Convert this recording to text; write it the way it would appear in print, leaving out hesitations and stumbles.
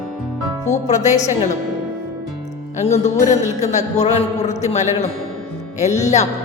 ഭൂപ്രദേശങ്ങളും അങ്ങ് ദൂരെ നിൽക്കുന്ന കുറവൻ കുറത്തി മലകളും എല്ലാം.